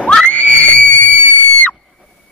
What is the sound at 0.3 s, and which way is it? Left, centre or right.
Screaming, left.